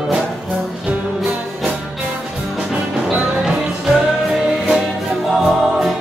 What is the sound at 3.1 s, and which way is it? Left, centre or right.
Music, right.